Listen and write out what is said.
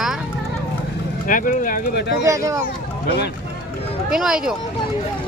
હા, પેલું લાવજો. તું કે છે બાબુ. ભગવાન. પીનું આવી જો.